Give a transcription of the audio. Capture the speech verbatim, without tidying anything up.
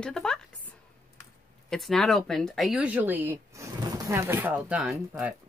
Into the box. It's not opened. I usually have this all done, but